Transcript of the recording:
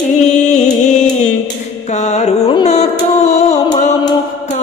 కరుణతో మము.